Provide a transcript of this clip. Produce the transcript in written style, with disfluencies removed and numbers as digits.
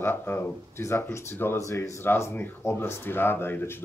Ti zaključci dolaze iz raznih oblasti rada i da će